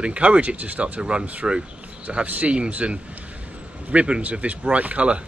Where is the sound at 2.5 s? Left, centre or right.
Right.